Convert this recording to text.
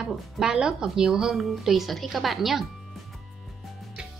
3 lớp hoặc nhiều hơn tùy sở thích các bạn nhé.